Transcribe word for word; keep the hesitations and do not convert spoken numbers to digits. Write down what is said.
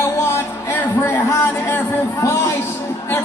I want every hand, every voice, every